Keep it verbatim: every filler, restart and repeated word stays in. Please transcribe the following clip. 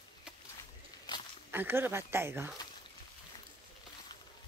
아, 걸어봤다, 이거.